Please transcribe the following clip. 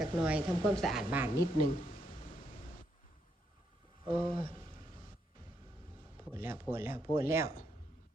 จักหน่อยทำความสะอาดบ้านนิดนึง โอ้ย โพดแล้วโพดแล้วโพดแล้ว